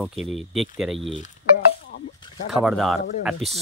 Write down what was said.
के लिए देखते रहिए खबरदार एपिसोड।